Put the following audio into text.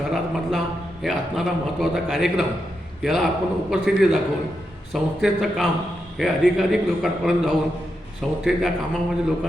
शहरामधला हे असणारा महत्त्वाचा कार्यक्रम याला आपण उपस्थिती दाखवून संस्थेचं काम हे अधिकाधिक लोकांपर्यंत जाऊन संस्थेच्या कामामध्ये लोकांना.